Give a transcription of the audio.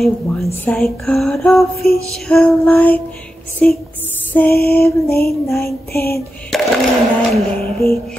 Once I caught a fish alive. 6, 7, 8, 9, 10. When I let it